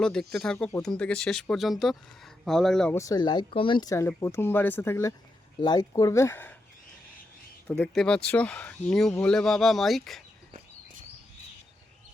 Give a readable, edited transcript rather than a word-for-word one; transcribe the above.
দেখতে থাকো প্রথম থেকে শেষ পর্যন্ত। ভালো লাগলে অবশ্যই লাইক, কমেন্ট, চ্যানেলে প্রথমবার এসে থাকলে লাইক করবে। তো দেখতে পাচ্ছ নিউ ভোলে বাবা মাইক।